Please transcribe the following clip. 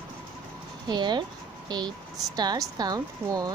Here 8 stars, count 1,